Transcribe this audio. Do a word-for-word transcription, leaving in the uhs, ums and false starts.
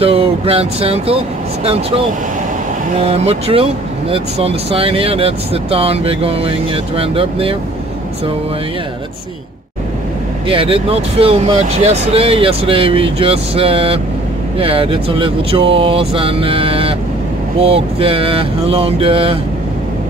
So Grand Central, Central, uh, Motril. That's on the sign here. That's the town we're going uh, to end up near. So uh, yeah, let's see. Yeah, I did not film much yesterday. Yesterday we just uh, yeah did some little chores and uh, walked uh, along the